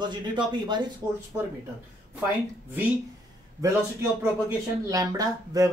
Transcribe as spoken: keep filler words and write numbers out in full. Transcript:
Because unit of E bar is volts per meter. Find V, velocity of propagation, lambda, wave.